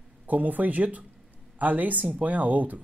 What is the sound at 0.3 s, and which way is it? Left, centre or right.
Speech, right.